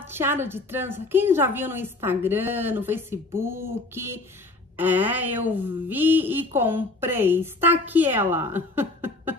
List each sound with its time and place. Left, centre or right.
0.0 s a woman's voice: centre